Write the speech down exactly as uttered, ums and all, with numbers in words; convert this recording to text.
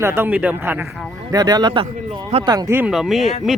เราต้องมีเดิมพัน เดี๋ยวเดี๋ยวเราตั้งเขาตั้งทีมเหรอมีมี